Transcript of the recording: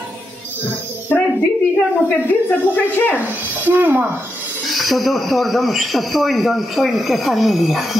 3 ditë i herë nuk e di se ku ke qenë. Ma, këto doktor do më shpëtojnë, do më çojnë ke familja.